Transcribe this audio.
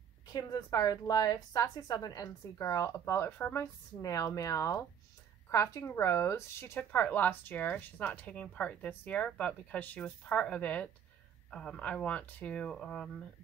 Kim's Inspired Life, Sassy Southern NC Girl, A Bullet for My Snail Mail, Crafting Rose. She took part last year. She's not taking part this year, but because she was part of it, I want to